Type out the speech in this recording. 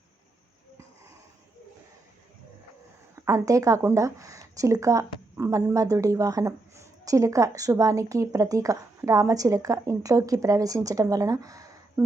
అంతేకాకుండా చిలుక మన్మధుడి వాహనం. చిలుక శుభానికి ప్రతీక. రామచిలుక ఇంట్లోకి ప్రవేశించటం వలన.